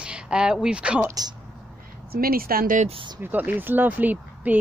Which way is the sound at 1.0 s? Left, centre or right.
Right.